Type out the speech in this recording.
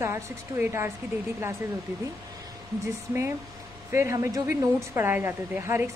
6 to 8 hours की daily classes होती थी, जिसमें फिर हमें जो भी नोट्स पढ़ाए जाते थे हर एक।